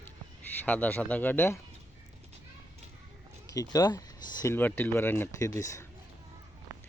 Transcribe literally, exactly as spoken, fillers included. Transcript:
সাদা সাদা কাটে কি কয় সিলভার টিলভার এনে দিয়ে দিছে।